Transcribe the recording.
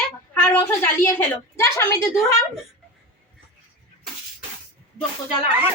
হাড় মাংস জ্বালিয়ে খেলো। যা সামনে দিয়ে দূর হ, যত জ্বালা আমার।